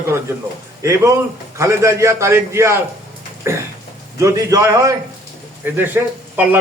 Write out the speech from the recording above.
করার জন্য। এবং খালেদা জিয়া, তারেক জিয়া যদি জয় হয়, এদেশে পার্লামেন্ট।